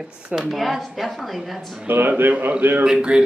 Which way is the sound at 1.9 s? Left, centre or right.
Right.